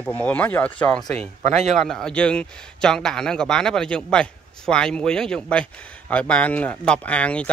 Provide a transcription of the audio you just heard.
ប្រមូលមកយកឲ្យខ្យងស៊ីប៉ុន្តែយើងអត់យើងចង់ដាក់អាហ្នឹងក៏បានដែរប៉ុន្តែយើងបេះស្វាយមួយហ្នឹងយើងបេះឲ្យបាន10អាងនេះ។